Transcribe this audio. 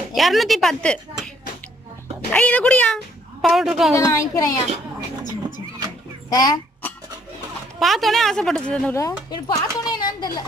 210. ஐ, இதை குடியா பவுடர் இருக்கும். நான் வாங்கிக்கிறேன். பார்த்தோன்னே ஆசைப்பட்டுச்சு. எனக்கு பார்த்தோன்னே என்னன்னு தெரியல.